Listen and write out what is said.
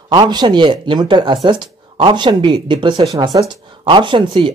Option A limited asset, option B depreciation asset, option C.